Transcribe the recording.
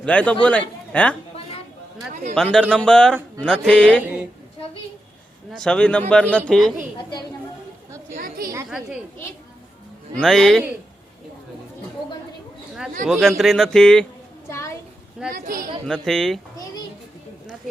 ગાય તો બોલાય. હે, 15 નંબર નથી. 26 નંબર નથી. નહીં. 29 નથી. નથી.